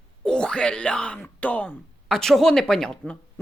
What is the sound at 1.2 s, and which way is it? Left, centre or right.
Speech, left.